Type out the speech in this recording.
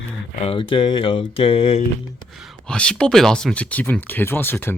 오케이, 오케이. 아, 10법에 나왔으면 진짜 기분 개 좋았을 텐데.